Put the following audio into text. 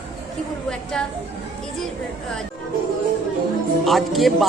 কি বলবো, একটা এই যে আজকে।